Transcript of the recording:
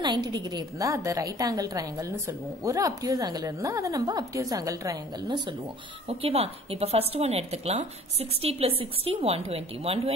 90 degree இருந்தால் அதை right angle ட்ரையாங்கிள்னு சொல்லுவோம். ஒரு அப்டியூஸ் ஆங்கிள் இருந்தால் அதை நம்ம அப்டியூஸ் ஆங்கிள் ட்ரையாங்கிள்னு சொல்லுவோம். ஓகேவா? இப்போ ஃபர்ஸ்ட் ஒன் எடுத்துக்கலாம். 60 plus 60 120. 120.